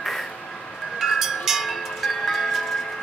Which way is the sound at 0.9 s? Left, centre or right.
Centre.